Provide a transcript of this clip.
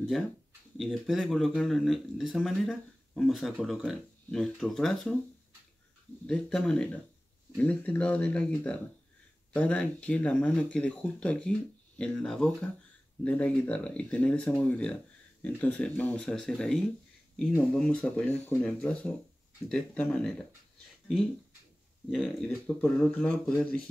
¿Ya? Y después de colocarlo de esa manera, vamos a colocar nuestro brazo de esta manera, en este lado de la guitarra, para que la mano quede justo aquí en la boca de la guitarra y tener esa movilidad. Entonces vamos a hacer ahí y nos vamos a apoyar con el brazo de esta manera. Y después por el otro lado poder digitar.